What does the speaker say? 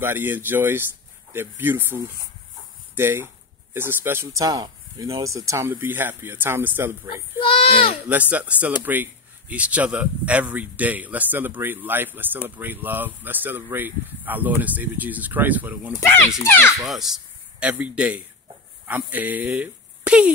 Everybody enjoys their beautiful day. It's a special time. You know, it's a time to be happy, a time to celebrate. And let's celebrate each other every day. Let's celebrate life. Let's celebrate love. Let's celebrate our Lord and Savior Jesus Christ for the wonderful things he's done for us every day. I'm Ed P.